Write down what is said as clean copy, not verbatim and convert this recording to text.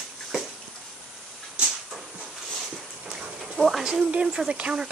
Well, I zoomed in for the counter.